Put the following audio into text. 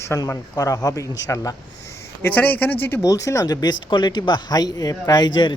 সম্মান করা হবে ইনশাল্লাহ। এছাড়া এখানে যেটি বলছিলাম যে বেস্ট কোয়ালিটি বা হাই প্রাইজের।